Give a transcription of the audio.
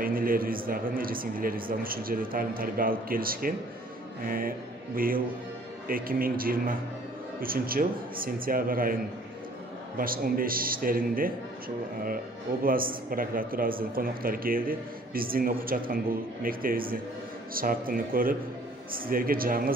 Энелерибиз дагы, эже сиңдилерибиз дагы ушул жерде таалим тарбия алып келишкен. Быйыл 2023-жыл сентябрь айынын 15теринде ушул область прокуратурабыздын коноктору келди. Биздин окуп жаткан бул мектебибиздин шартын көрүп, сиздерге жаңы.